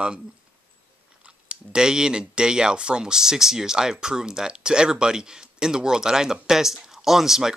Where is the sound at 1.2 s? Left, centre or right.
Centre.